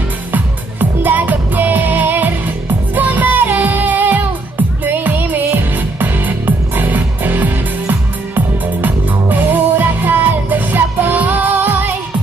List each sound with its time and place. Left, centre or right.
0.3 s music: right